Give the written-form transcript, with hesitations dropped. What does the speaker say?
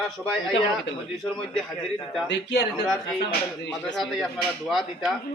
সবাই আইয়া মজলিসের মধ্যে হাজিরি দিতা, আমরা এই মাদ্রাসাতে আপনারা দোয়া দিতা।